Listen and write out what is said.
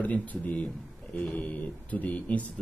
According to the Institute.